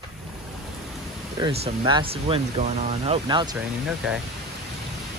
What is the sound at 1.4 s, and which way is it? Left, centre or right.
Speech, centre.